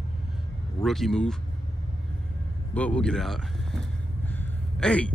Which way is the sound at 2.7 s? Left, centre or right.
Centre.